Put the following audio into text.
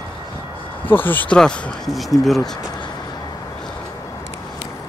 Плохо, что штраф здесь не берут.